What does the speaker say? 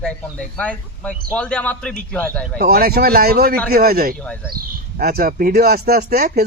ভাই ফোন দেয় ভাই, ভাই কল দেওয়া মাত্রই বিক্রি হয়ে যায় ভাই। তো অনেক সময় লাইভেও বিক্রি হয়ে যায়। বিক্রি হয়ে যায়। আচ্ছা, ভিডিও আস্তে আস্তে।